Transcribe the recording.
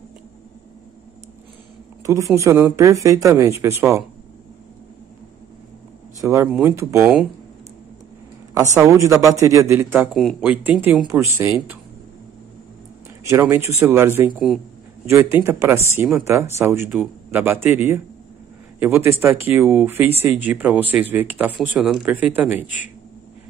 Tudo funcionando perfeitamente, pessoal. Celular muito bom. A saúde da bateria dele tá com 81%. Geralmente os celulares vêm com de 80 para cima, tá? Saúde da bateria. Eu vou testar aqui o Face ID para vocês verem que tá funcionando perfeitamente.